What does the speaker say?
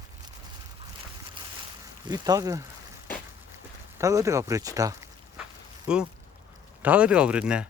이 닭 어디 가버렸지, 닭? 어? 닭 어디 가버렸네?